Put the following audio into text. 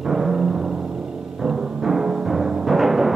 (no speech)